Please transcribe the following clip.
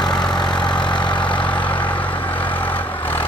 (no speech)